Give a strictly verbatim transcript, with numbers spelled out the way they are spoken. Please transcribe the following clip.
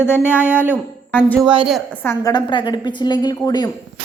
തന്നെ ആയാലും മഞ്ജു വാര്യർ സങ്കടം പ്രകടിപ്പിച്ചില്ലെങ്കിൽ കൂടിയും.